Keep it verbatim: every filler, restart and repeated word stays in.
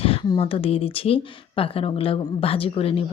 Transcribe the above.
মতো দিয়ে দিচ্ছি। পাকা ওগুলো ভাজি করে নিব।